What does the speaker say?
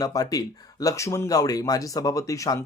पाटील, लक्ष्मण गावडे, माजी सभापती शांत.